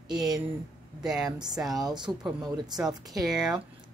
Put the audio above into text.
in themselves, who promoted self-care.